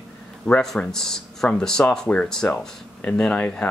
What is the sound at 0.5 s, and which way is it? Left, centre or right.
Speech, centre.